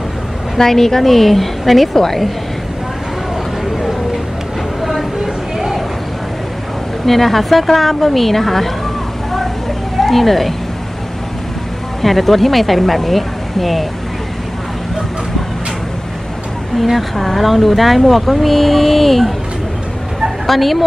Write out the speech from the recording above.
ลายนี้ก็มีลายนี้สวย เนี่ยนะคะเสื้อกล้ามก็มีนะคะ นี่เลย แต่ตัวที่ใหม่ใส่เป็นแบบนี้นี่นะคะลองดูได้หมวกก็มี ตอนนี้หมวก